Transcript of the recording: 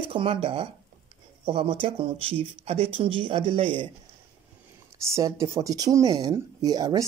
Commander of Amotekun, Chief Adetunji Adeleye, said the 42 men were arrested.